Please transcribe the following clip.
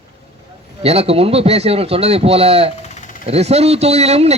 எனக்கு முன்பு பேசியவர்கள் சொன்னதை போல ரிசர்வ் தொகுதியிலும்.